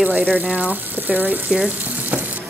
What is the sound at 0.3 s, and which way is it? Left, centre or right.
Speech, right.